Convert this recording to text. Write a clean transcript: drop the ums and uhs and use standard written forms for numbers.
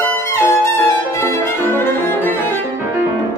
(no speech)